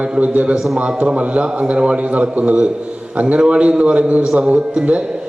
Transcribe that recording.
വിദ്യാഭ്യാസം മാത്രമല്ല അംഗനവാടിയിൽ നടക്കുന്നത്. അംഗനവാടി എന്ന് പറയുന്നത് ഒരു സമൂഹത്തിന്റെ